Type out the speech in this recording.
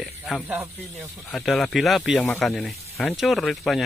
Ada labi-labi yang makan ini. Hancur rupanya.